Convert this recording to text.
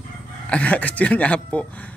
Anak kecil nyapu.